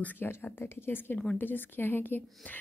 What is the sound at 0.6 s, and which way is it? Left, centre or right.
Speech, left.